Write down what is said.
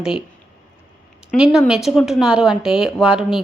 నిన్ను మెచ్చుకుంటున్నారు అంటే వారు నీ